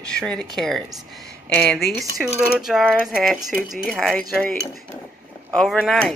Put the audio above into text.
Shredded carrots. And these two little jars had to dehydrate overnight.